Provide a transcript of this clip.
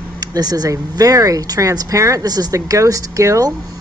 This is a very transparent. This is the Ghost Gill.